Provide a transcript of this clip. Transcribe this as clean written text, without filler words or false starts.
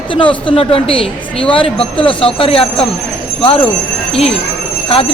వస్తున్నటువంటి శ్రీవారి భక్తుల సౌకర్యార్థం వారు ఈ ఖాద్రి.